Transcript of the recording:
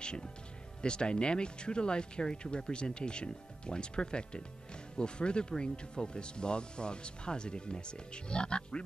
This dynamic, true-to-life character representation, once perfected, will further bring to focus Bog Frog's positive message.